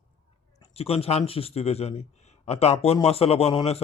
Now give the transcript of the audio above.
Chicken छान शिजते त्याच्याने. आता आपण मसाला बनवण्यासाठी.